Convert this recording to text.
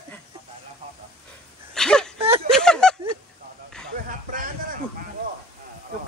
វាហាត់ប្រាណណា។